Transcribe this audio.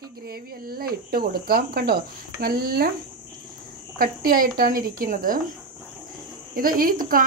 ഈ ഗ്രേവി എല്ലാം ഇട്ട് കൊടുക്കാം. കണ്ടോ, നല്ല കട്ടിയായിട്ടാണ് ഇരിക്കുന്നത്. ഇത് ഈ